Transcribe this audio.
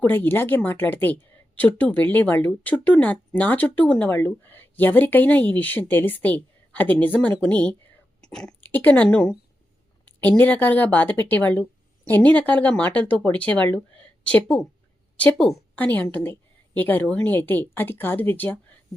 కూడా ఇలాగే మాట్లాడితే చుట్టూ వెళ్ళేవాళ్ళు, చుట్టూ నా చుట్టూ ఉన్నవాళ్ళు ఎవరికైనా ఈ విషయం తెలిస్తే అది నిజమనుకుని ఇక నన్ను ఎన్ని రకాలుగా బాధ పెట్టేవాళ్ళు, ఎన్ని రకాలుగా మాటలతో పొడిచేవాళ్ళు, చెప్పు చెప్పు అని అంటుంది. ఇక రోహిణి అయితే అది కాదు విద్య.